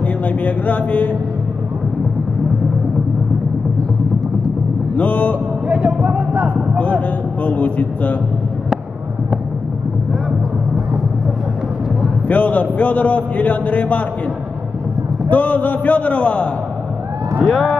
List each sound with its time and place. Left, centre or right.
0.0 s speech: left
4.9 s a sound: left
5.7 s basketball bounce: centre
6.4 s a man's voice: right
7.4 s a man's voice: left
12.3 s a man's voice: left
15.2 s a man's voice: left
17.5 s speech: centre